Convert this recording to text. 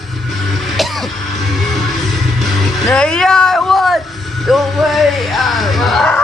Yeah, I was the way.